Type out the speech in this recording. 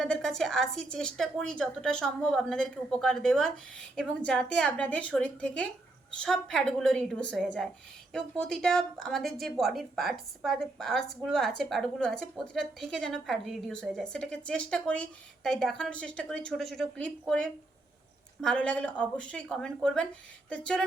আপনাদের কাছে আসি, চেষ্টা করি যতটা সম্ভব আপনাদেরকে উপকার দেওয়ার এবং যাতে আপনাদের শরীর থেকে সব ফ্যাটগুলো রিডিউস হয়ে যায় এবং প্রতিটা আমাদের যে বডির পার্টসগুলো আছে, প্রতিটার থেকে যেন ফ্যাট রিডিউস হয়ে যায় সেটাকে চেষ্টা করি। তাই দেখানোর চেষ্টা করি ছোটো ছোটো ক্লিপ করে। ভালো লাগলে অবশ্যই কমেন্ট করবেন। তো চলুন।